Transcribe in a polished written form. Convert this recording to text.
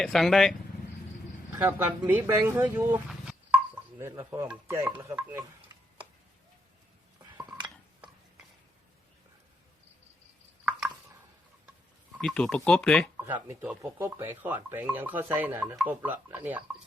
สั่งได้ ครับ ก็มีแบ่งหื้ออยู่ สำเร็จแล้ว พร้อมใจ๊แล้วครับนี่ มีตั๋วประกบเลย ครับ มีตั๋วประกบ แป๋งคอด แป๋งหยังเข้าใส่น่ะนะ ครบละนะเนี่ย